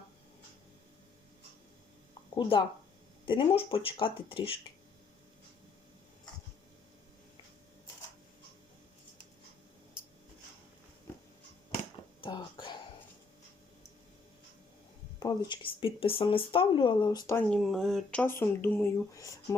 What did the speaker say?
Куда? Ти не можеш почекати трішки? Так. Палички з підписами ставлю, але останнім часом, думаю,